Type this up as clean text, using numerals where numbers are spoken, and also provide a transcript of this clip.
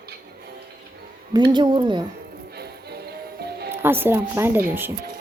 Büyünce vurmuyor. Ha selam, ben de dönüşeyim.